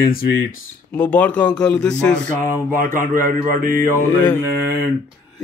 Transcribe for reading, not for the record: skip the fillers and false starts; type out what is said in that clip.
Sweets. Mubarak, uncle. This is Mubarak to everybody, all England.